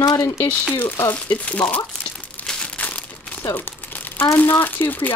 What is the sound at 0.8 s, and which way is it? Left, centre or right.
Speech, left.